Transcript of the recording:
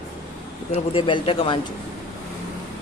ഇതിന് പുതിയ ബെൽറ്റൊക്കെ വാങ്ങിച്ചു.